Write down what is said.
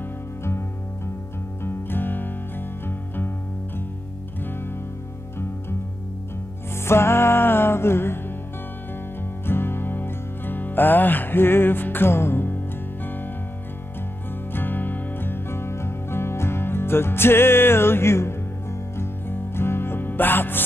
Father, I have come to tell you about.